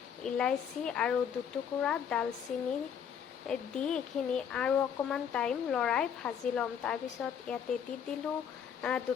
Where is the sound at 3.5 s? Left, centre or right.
Centre.